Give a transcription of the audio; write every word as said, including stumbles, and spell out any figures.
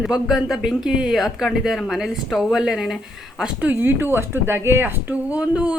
ಬಗ್ಗಂತ ಬೆಂಕಿ ಹತ್ಕೊಂಡಿದೆ ನಮ್ಮ ಮನೇಲಿ ಸ್ಟೌವಲ್ಲೇನೆ. ಅಷ್ಟು ಈಟು, ಅಷ್ಟು ಧಗೆ, ಅಷ್ಟು ಒಂದು.